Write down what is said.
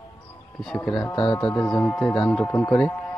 কৃষকেরা তারা তাদের জমিতে ধান রোপণ করে।